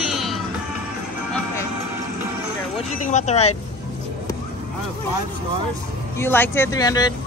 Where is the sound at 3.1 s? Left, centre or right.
Left.